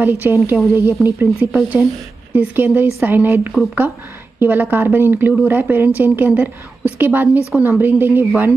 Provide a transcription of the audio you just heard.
वाली चेन क्या हो जाएगी अपनी प्रिंसिपल चेन, जिसके अंदर इस साइनाइड ग्रुप का ये वाला कार्बन इंक्लूड हो रहा है पेरेंट चेन के अंदर। उसके बाद में इसको नंबरिंग देंगे 1,